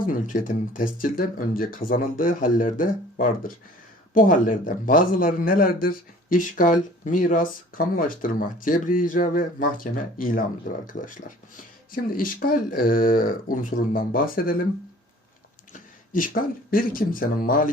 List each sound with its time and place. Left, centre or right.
0.0 s a man's voice: left
15.7 s speech: left